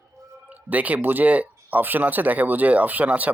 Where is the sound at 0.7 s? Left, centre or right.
Right.